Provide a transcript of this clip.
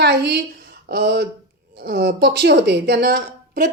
काही पक्षी होते त्यांना.